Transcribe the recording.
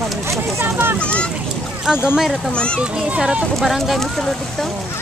Ah, gamay ra to Mantiki. Isa ra to ko barangay masulod dito.